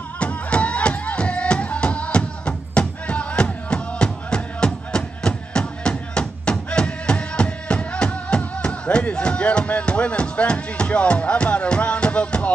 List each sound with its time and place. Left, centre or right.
0.2 s music: left